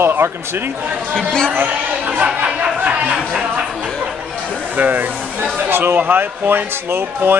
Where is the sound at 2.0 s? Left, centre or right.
Right.